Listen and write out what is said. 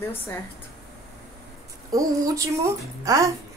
Deu certo. O último. Ah,